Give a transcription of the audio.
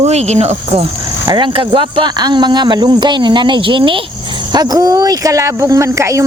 Uy, Ginoo ko. Arang kagwapa ang mga malunggay ni Nanay Jenny. Agoy, kalabong man kaayo.